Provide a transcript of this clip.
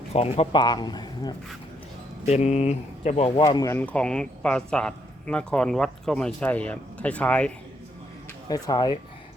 ของพระปรางนะครับ เป็นจะบอกว่าเหมือนของปราสาทนครวัดก็ไม่ใช่ครับคล้ายๆคล้ายๆ